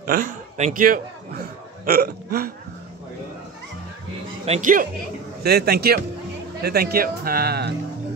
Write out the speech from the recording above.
Thank you. Thank you. Say thank you. Say thank you. Ha.